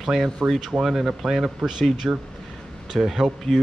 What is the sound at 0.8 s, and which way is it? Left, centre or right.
Speech, centre.